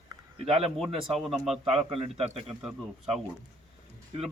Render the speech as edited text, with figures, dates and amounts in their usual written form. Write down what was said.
ಇದಾಗಲೇ ಮೂರನೇ ಸಾವು ನಮ್ಮ ತಾಲೂಕಲ್ಲಿ ನಡೀತಾ ಇರ್ತಕ್ಕಂಥದ್ದು ಸಾವುಗಳು. ಇದ್ರ.